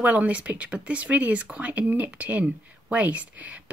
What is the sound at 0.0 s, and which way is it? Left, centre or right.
Speech, right.